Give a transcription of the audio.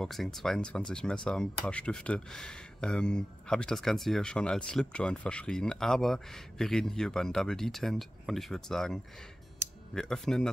Unboxing, 22 Messer, ein paar Stifte, habe ich das Ganze hier schon als Slipjoint verschrien, aber wir reden hier über einen Double Detent und ich würde sagen, wir öffnen das.